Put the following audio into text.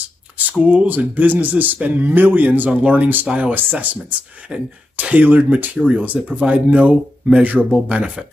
Schools and businesses spend millions on learning style assessments and tailored materials that provide no measurable benefit.